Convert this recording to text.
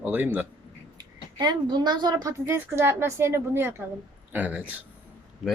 Alayım da. Hem bundan sonra patates kızartması yerine bunu yapalım. Evet.